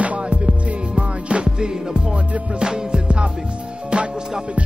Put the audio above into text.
5:15, mind drifting upon different scenes and topics. Microscopic.